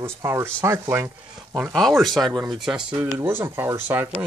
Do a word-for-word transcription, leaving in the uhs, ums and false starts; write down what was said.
Was power cycling. On our side, when we tested it, it wasn't power cycling.